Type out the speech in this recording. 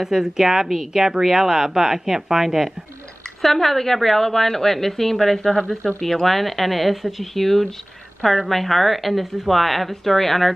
It says Gabriella, but I can't find it. Somehow the Gabriella one went missing, but I still have the Sophia one, and it is such a huge part of my heart, and this is why I have a story on our